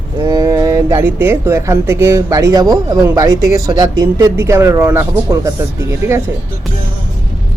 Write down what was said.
গাড়িতে। তো এখান থেকে বাড়ি যাব এবং বাড়ি থেকে সোজা 3টের দিকে আমরা রওনা হব কলকাতার দিকে, ঠিক আছে।